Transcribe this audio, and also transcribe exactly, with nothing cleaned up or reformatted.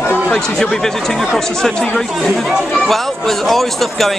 Places you'll be visiting across the city, Reece? Well, there's always stuff going.